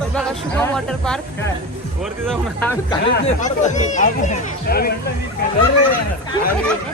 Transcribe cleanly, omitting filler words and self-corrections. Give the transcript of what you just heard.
बघा, Shubham water park. वरती जाऊन खाली.